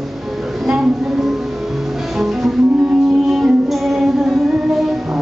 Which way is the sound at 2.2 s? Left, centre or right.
Centre.